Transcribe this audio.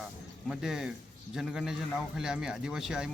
मध्ये जनगणनेच्या नावाखाली आम्ही आदिवासी आहे.